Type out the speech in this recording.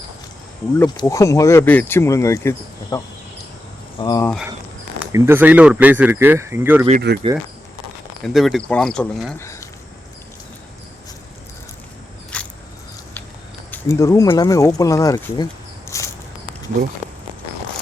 உள்ளே போகும்போதே அப்படியே எச்சி முழுங்க வைக்கிது இடம். இந்த சைடில் ஒரு பிளேஸ் இருக்குது, இங்கே ஒரு வீடு இருக்குது. எந்த வீட்டுக்கு போகலான்னு சொல்லுங்கள். இந்த ரூம் எல்லாமே ஓப்பனில் தான் இருக்குது. இதோ.